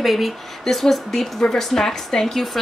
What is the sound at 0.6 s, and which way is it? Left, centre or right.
A woman's voice, centre.